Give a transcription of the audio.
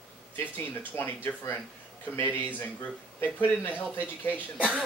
15 to 20 different committees and groups. They put it in the health education.